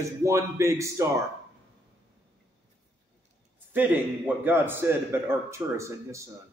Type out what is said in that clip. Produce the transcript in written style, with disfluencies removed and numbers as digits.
As one big star, fitting what God said about Arcturus and his son.